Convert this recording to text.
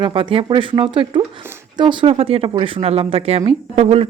ফাতিহা পড়ে শোনাও তো একটু। তো সূরা ফাতিহাটা পড়ে শোনালাম তাকে আমি। তারপর বললো।